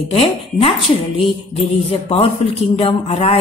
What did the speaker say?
Naturally, there is a powerful kingdom.